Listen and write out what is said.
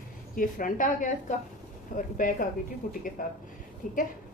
ये फ्रंट आ गया इसका और बैक आ गई थी बूटी के साथ, ठीक है।